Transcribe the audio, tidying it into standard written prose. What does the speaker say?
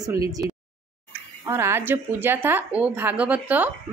सुन लीजिए। और आज जो पूजा था वो भागवत।